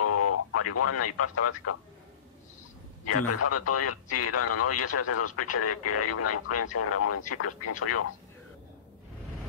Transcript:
Marihuana y pasta básica. Y a pesar de todo, ello sigue dando, ¿no? Y eso ya se sospecha de que hay una influencia en los municipios, pienso yo.